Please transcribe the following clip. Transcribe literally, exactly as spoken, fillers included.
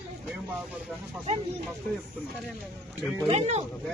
మేము బాధపడతాను first first చెప్తున్నాం.